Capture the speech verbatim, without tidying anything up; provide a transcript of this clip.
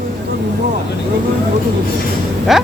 ഏ?